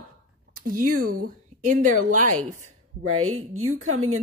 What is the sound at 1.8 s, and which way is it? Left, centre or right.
Speech, right.